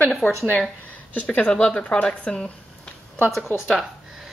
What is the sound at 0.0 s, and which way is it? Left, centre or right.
Speech, centre.